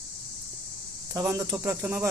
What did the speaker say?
Tavanda topraklama var.